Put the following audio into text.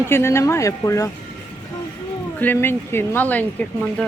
Клементини немає, Поля? Клементин, маленьких мандаринів.